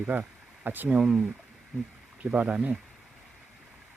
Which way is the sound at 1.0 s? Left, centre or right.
Centre.